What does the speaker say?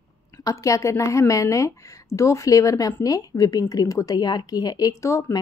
अब क्या करना है, मैंने दो फ्लेवर में अपने व्हिपिंग क्रीम को तैयार की है। एक तो